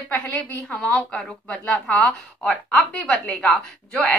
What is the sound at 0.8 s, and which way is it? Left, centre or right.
A woman's voice, centre.